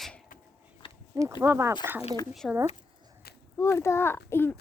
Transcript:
Büyük babam kaldırmış onu. Burada.